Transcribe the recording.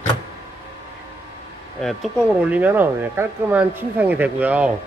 예, 뚜껑을 올리면은 깔끔한 침상이 되고요.